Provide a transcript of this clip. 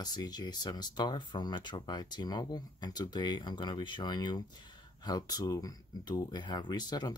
CJ7 Star from Metro by T-Mobile, and today I'm going to be showing you how to do a hard reset on the